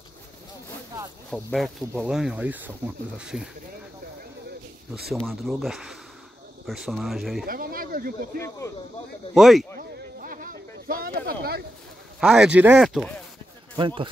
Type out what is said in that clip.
Roberto Bolaño, é isso? Alguma coisa assim. Do Seu Madruga, personagem aí. Leva mais, gordinho, um pouquinho. Oi? Só anda pra trás. Ah, é direto? Vai.